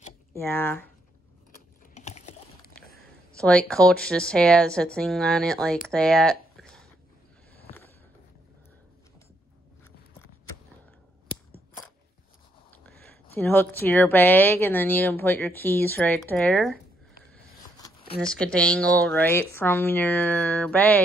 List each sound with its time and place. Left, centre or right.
0.4 s speech: centre
2.0 s typing: left
3.3 s a woman's voice: centre
13.3 s a woman's voice: centre